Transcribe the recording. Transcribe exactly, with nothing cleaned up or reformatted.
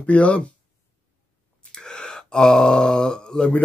Uh, let me know.